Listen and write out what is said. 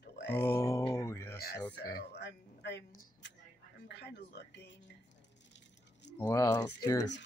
Away. Oh, yes, Yeah, okay. So I'm kind of looking. It Well, dear. was.